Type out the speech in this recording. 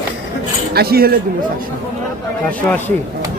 80 হলে দিব 400। 480।